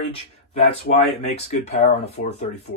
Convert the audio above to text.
That's why it makes good power on a 434.